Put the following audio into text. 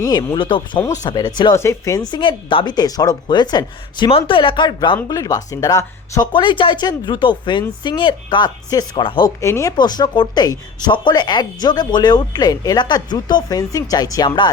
নিয়ে মূলত সমস্যা বেড়েছিল। সেই ফেন্সিংয়ের দাবিতে সরব হয়েছেন সীমান্ত এলাকার গ্রামগুলির বাসিন্দারা। সকলেই চাইছেন দ্রুত ফেন্সিংয়ের কাজ শেষ করা হোক। এ নিয়ে প্রশ্ন করতেই সকলে একযোগে বলে উঠলেন, এলাকা দ্রুত ফেন্সিং চাইছি আমরা।